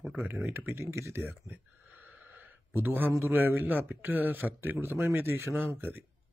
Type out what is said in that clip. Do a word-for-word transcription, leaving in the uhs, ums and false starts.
වලට වැටෙනවා. ඊට පිටින් කිසි දෙයක් නෑ. බුදුහාමුදුරුවෝ ඇවිල්ලා අපිට සත්වයෙකුට තමයි මේ දේශනාව කරේ.